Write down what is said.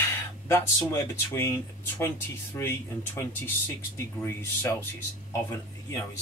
That's somewhere between 23 and 26 degrees Celsius of an, you know,